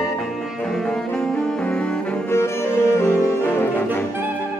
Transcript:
(no speech)